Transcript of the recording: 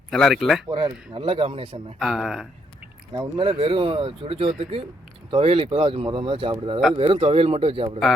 நல்லா இருக்குல்ல? சூப்பராக இருக்குது, நல்ல காம்பினேஷன். நான் உண்மையில வெறும் சுடுச்சோத்துக்கு துவையல் இப்போ தான் வச்சு முத முத சாப்பிடுது. அதாவது வெறும் துவையல் மட்டும் வச்சு சாப்பிடுது.